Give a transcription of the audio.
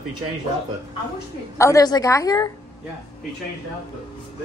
He changed out the. I wish we. Oh, there's a guy here? Yeah, he changed out the.